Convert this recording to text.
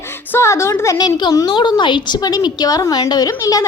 So അതുകൊണ്ട് തന്നെ എനിക്ക് ഒന്നുകൂടെ ഒന്ന് അഴിച്ചുപണി മിക്കവാറും വേണ്ടി വരും. ഇല്ലാന്ന്.